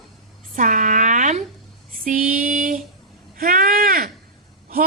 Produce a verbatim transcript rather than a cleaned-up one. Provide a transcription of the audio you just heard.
สาม สี่ ห้า